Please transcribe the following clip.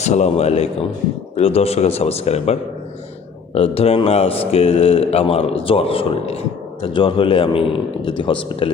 আসসালামু আলাইকুম প্রিয় দর্শক সাবস্ক্রাইবার, ধরেন আজকে আমার জ্বর শরীরে, তা জ্বর হলে আমি যদি হসপিটালে।